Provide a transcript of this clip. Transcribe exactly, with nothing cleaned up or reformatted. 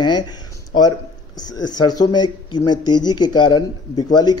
हैं और सरसों में में तेजी के कारण बिकवाली।